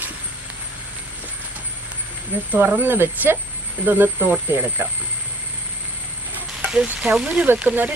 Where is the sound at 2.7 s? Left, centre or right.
Right.